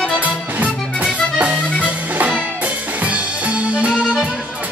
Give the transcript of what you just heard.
(no speech)